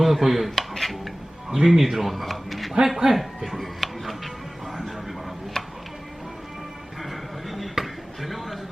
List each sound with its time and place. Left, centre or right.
0.0 s speech: centre
0.7 s a sound: centre
1.5 s speech: centre
2.8 s music: centre
5.6 s chopping: centre
7.0 s a sound: centre